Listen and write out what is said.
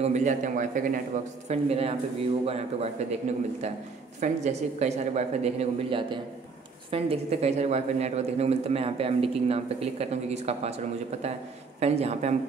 को मिल जाते हैं वाईफाई के नेटवर्क। फ्रेंड मेरा यहाँ पे वीवो का यहाँ पे वाईफाई देखने को मिलता है। फ्रेंड्स जैसे कई सारे वाईफाई देखने को मिल जाते हैं। फ्रेंड देख सकते हैं कई सारे वाईफाई नेटवर्क देखने को मिलता है। मैं यहाँ पे MD king नाम पे क्लिक करता हूँ क्योंकि इसका पासवर्ड मुझे पता है। फ्रेंड्स यहाँ पे हम।